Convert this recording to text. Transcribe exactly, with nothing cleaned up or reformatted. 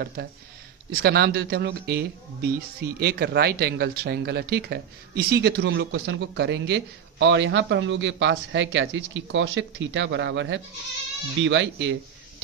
करता है। इसका नाम दे देते हैं हम लोग A B C, एक right angle triangle है, ठीक है। इसी के थ्रू हम लोग क्वेश्चन को करेंगे। और यहाँ पर हम लोग के पास है क्या चीज़ कि कॉसेक थीटा बराबर है बी बाई ए।